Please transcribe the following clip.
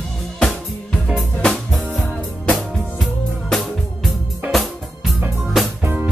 He looks at somebody love you so.